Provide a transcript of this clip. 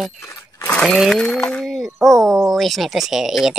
Oh, इसने तो से ये।